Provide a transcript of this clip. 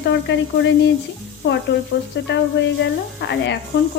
তরকারি করে নিয়েছি, পটল পোস্তটাও হয়ে গেল। আর এখন।